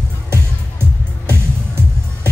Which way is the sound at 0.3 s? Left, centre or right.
Right.